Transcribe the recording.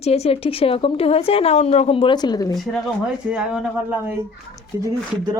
চেয়েছিলে ঠিক সেরকমটি হয়েছে না অন্যরকম বলেছিলে তুমি? সেরকম হয়েছে। আমি মনে করলাম এই কিছু কিছু ছিদ্র।